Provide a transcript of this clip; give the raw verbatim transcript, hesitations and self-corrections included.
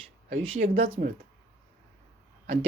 आयुष्य एकदाच मिळतं. आणि.